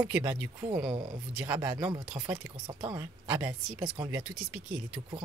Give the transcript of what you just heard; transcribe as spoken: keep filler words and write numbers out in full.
Et bah, du coup, on, on vous dira, bah non, votre enfant était consentant. Hein. Ah bah si, parce qu'on lui a tout expliqué, il est au courant.